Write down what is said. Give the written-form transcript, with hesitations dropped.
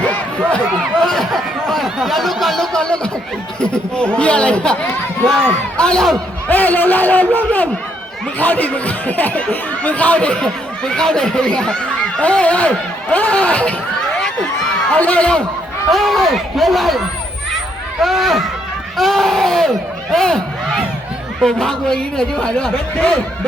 เดี๋ยวลุกก่อนลุกก่อนลุกก่อน เฮียอะไรเนี่ย เอาเร็วเอ้ยเร็วเร็วเร็วเร็วเร็วมึงเข้าดิมึงเข้าดิมึงเข้าดิเฮ้ยเฮ้ยเฮ้ย เอาเร็วเร็วเฮ้ยเร็วเร็ว เอ้ย เอ้ยเอ้ย โอ้พักกูอย่างนี้เหนื่อยที่ไหนด้วย เบนตี้